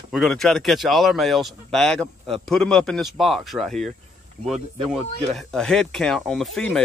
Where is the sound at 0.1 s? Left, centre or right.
Centre.